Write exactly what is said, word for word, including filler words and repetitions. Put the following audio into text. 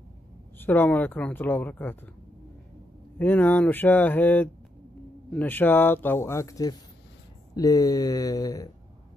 السلام عليكم ورحمة الله وبركاته. هنا نشاهد نشاط أو active.